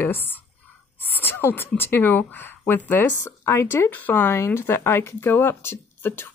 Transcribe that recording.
Still to do with this. I did find that I could go up to the